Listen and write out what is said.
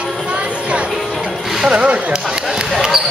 ただなんだっけ。